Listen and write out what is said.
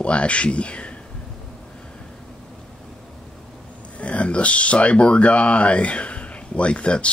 Flashy. And the Cyborg Eye, like that.